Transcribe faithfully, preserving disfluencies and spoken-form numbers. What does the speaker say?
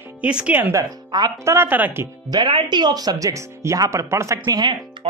इसके अंदर आप तरह तरह के variety of subjects यहाँ पर पढ़ सकते हैं।